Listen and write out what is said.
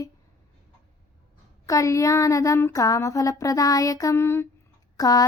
కళ్యాణదం కామఫలప్రదాయకం.